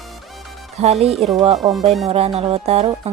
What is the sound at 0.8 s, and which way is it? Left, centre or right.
Speech, centre.